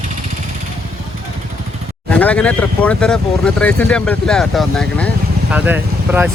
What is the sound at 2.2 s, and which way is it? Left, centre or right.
Speech, centre.